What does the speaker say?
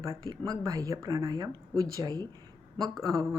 मग बाह्य प्राणायाम, उज्जाई, मग.